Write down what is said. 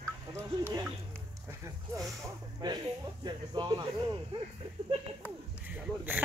เราต้องซื้อเนี่ย แจกไปซองละ